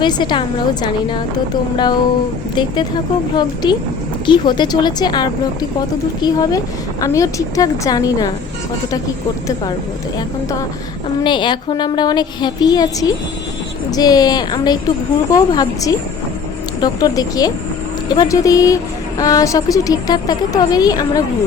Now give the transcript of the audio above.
সেটা আমরাও জানি না। তো তোমরাও দেখতে থাকো ব্লগটি কি হতে চলেছে আর ব্লগটি কত দূর কী হবে আমিও ঠিকঠাক জানি না, কতটা কি করতে পারবো। তো এখন তো মানে এখন আমরা অনেক হ্যাপি আছি যে আমরা একটু ঘুরবো ভাবছি ডক্টর দেখিয়ে। এবার যদি সব কিছু ঠিকঠাক থাকে তবেই আমরা ঘুরব।